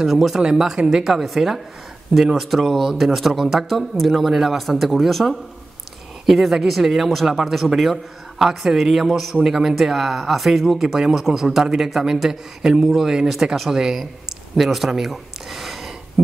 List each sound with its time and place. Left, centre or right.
0.0 s speech: centre
2.1 s speech: centre